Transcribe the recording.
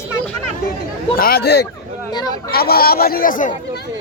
হ্যাঁ ঠিক, আবার আবার ঠিক আছে।